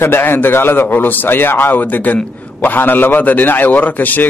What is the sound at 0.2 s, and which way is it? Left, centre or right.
Speech, left.